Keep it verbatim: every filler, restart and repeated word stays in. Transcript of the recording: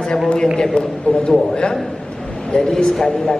Saya beri ke pengetua ya. Jadi sekali lagi.